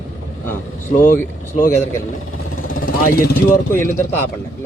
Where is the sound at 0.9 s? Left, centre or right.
Left.